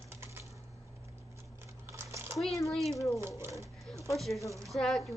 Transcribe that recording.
Queenly Reward. Once your attack, you